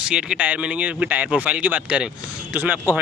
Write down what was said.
CEAT के tyre मिलेंगे। Tyre profile की बात करें तो उसमें आपको।